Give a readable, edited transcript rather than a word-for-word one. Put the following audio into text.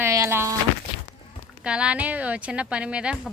అలానే చిన్న పని మీద.